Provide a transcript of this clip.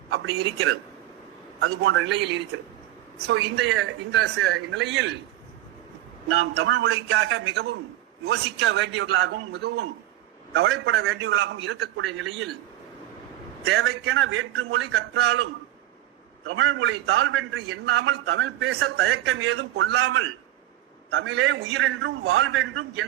அப்படி இருக்கிறது, அது போன்ற நிலையில் இருக்கிறது. சோ இந்த நிலையில் நாம் தமிழ் மொழிக்காக மிகவும் யோசிக்க வேண்டியவர்களாகவும் மிகவும் கவலைப்பட வேண்டியவர்களாகவும் இருக்கக்கூடிய நிலையில், தேவைக்கென வேற்று மொழி கற்றாலும் தமிழ் மொழி தாழ்வென்று எண்ணாமல், தமிழ் பேச தயக்கம் ஏதும் கொள்ளாமல், தமிழே உயிரென்றும் வாழ்வென்றும்.